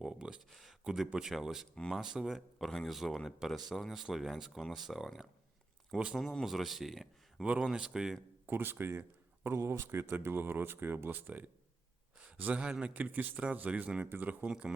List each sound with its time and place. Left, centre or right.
0.0 s a sound: centre
0.5 s a sound: centre
0.9 s speech: centre
1.7 s speech: centre
2.0 s speech: centre
2.6 s speech: centre
7.6 s speech: centre
8.4 s speech: right
9.5 s speech: right
10.1 s speech: right
12.2 s a sound: right
12.8 s a man's voice: right
14.0 s a man's voice: right